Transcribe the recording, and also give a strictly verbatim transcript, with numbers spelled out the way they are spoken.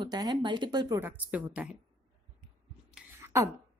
होता है, multiple products पे होता है। अब।